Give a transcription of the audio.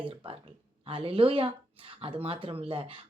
இருப்பார்கள். அல்லேலூயா. அது மாத்திரம் இல்லை,